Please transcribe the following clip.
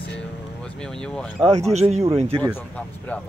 Возьми у него. А где же Юра, интересно? Вот он там спрятался.